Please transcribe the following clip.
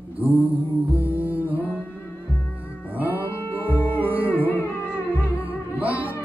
Going home, I'm going home. My